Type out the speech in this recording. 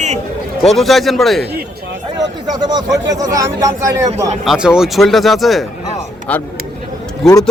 কত চাইছেন বাড়ে? আমি দাম চাইনি। আচ্ছা, ওই ছোলটা আছে আর গরু তো।